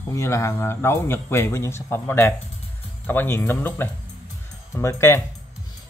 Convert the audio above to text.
Cũng như là hàng đấu Nhật về với những sản phẩm nó đẹp. Các bác nhìn nấm nút này, mới keng.